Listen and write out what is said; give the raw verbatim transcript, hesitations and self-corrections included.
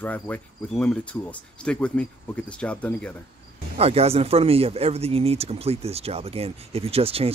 Driveway with limited tools. Stick with me, we'll get this job done together. All right guys, and in front of me you have everything you need to complete this job. Again, if you just changed